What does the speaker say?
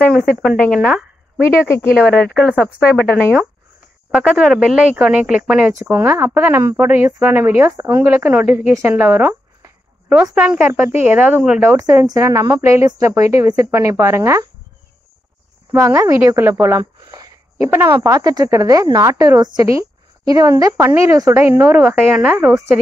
Time visit பண்ணுறீங்கன்னா வீடியோக்கு கீழே வர red colour subscribe பட்டனையும் பக்கத்தில் வர பெல் ஐக்கானையும் கிளிக் பண்ணி வச்சுக்கோங்க. அப்போ தான் நம்ம போடுற யூஸ்ஃபுல்லான வீடியோஸ் உங்களுக்கு நோட்டிஃபிகேஷனில் வரும். Rose plant care பற்றி ஏதாவது உங்களுக்கு டவுட்ஸ் இருந்துச்சுன்னா நம்ம பிளேலிஸ்ட்டில் போயிட்டு விசிட் பண்ணி பாருங்கள். வாங்க வீடியோக்குள்ளே போகலாம். இப்போ நம்ம பார்த்துட்ருக்கிறது நாட்டு ரோஸ் செடி. இது வந்து பன்னீர் ரோஸோட இன்னொரு வகையான ரோஸ் செடி.